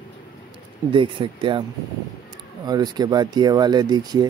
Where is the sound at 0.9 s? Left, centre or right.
Centre.